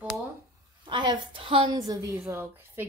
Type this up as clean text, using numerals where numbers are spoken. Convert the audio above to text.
I have tons of these little figures.